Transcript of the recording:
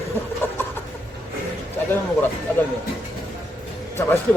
짜장면 먹으러 왔어, 짜장면. 자, 맛있게.